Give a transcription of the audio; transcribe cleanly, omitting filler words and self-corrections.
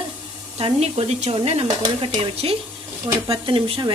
தண்ணி கொதித்த உடனே நம்ம கொழுக்கட்டையை வச்சு ஒரு 10 நிமிஷம்.